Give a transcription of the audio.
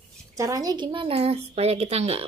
Caranya gimana supaya kita nggak